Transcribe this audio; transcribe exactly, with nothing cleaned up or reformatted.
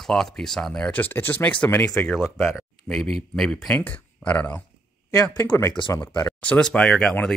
cloth piece on there. It just, it just makes the minifigure look better. Maybe, maybe pink? I don't know. Yeah, pink would make this one look better. So this buyer got one of these.